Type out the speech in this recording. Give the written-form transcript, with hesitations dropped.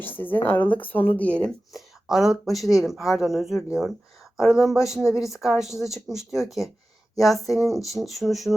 Sizin Aralık sonu diyelim. Aralık başı diyelim, pardon, özür diliyorum. Aralığın başında birisi karşınıza çıkmış, diyor ki ya senin için şunu şunu.